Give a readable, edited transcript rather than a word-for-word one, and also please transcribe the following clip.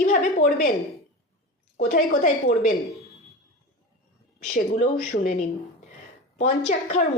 কীভাবে পড়বেন, কোথায় কোথায় পড়বেন সেগুলোও শুনে নিন। পঞ্চাক্ষর।